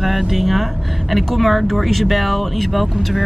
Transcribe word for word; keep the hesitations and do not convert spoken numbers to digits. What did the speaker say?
Dingen. En ik kom er door Isabel. En Isabel komt er weer.